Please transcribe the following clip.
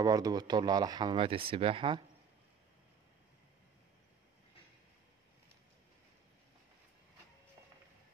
برضو بتطل على حمامات السباحة.